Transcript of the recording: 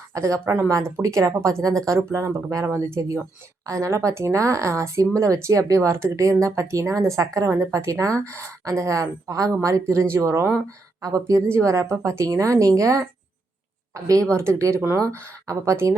அதுக்கப்புறம் நம்ம அந்த பிடிக்கிறப்ப பார்த்திங்கன்னா அந்த கருப்புலாம் நம்மளுக்கு மேலே வந்து தெரியும். அதனால் பார்த்திங்கன்னா சிம்மில் வச்சு அப்படியே வறுத்துக்கிட்டே இருந்தால் பார்த்திங்கன்னா அந்த சர்க்கரை வந்து பார்த்திங்கன்னா அந்த பாகு மாதிரி பிரிஞ்சு வரும். அப்போ பிரிஞ்சு வரப்போ பார்த்திங்கன்னா நீங்கள் அப்படியே வறுத்துக்கிட்டே இருக்கணும். அப்போ பார்த்திங்கன்னா.